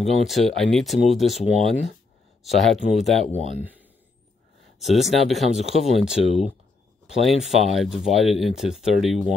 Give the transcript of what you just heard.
I need to move this 1, so I have to move that 1. So this now becomes equivalent to plane 5 divided into 31.